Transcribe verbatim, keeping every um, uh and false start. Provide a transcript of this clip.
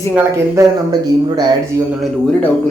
നിങ്ങളൊക്കെ എന്തായാലും നമ്മുടെ ഗെയിമിലൂടെ ആഡ് ചെയ്യുമെന്നുള്ളതിൽ ഒരു ഡൗട്ടും.